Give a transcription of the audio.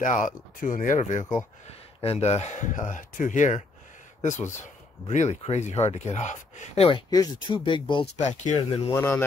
out, two in the other vehicle, and two here. This was really crazy hard to get off. Anyway, here's the two big bolts back here, and then one on that.